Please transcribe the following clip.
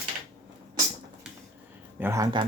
แนวทางการ